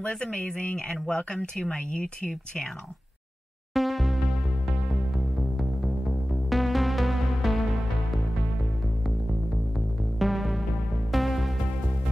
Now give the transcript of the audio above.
Liz Amazing, and welcome to my YouTube channel.